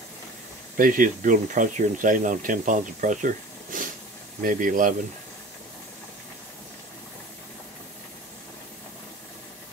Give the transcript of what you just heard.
Basically, it's building pressure inside now, 10 pounds of pressure, maybe 11.